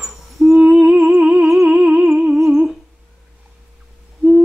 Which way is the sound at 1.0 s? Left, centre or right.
Centre.